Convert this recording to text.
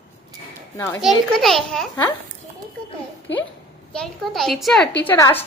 না। তেল কোথায়? হ্যাঁ। হ্যাঁ। তেল কোথায়? কি? তেল কোথায়? টিচার আসছে।